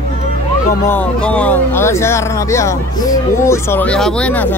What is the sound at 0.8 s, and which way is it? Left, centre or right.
Speech, centre.